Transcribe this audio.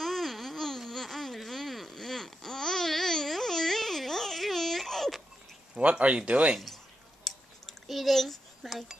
What are you doing? Eating my.